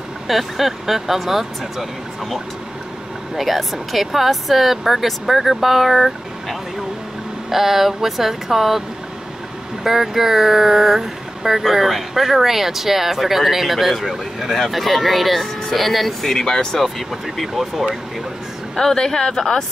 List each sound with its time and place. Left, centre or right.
0.3 s speech: centre
7.4 s speech: centre
9.8 s speech: centre
16.8 s speech: centre
18.8 s speech: centre